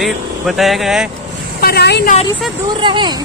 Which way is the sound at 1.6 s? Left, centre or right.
Left.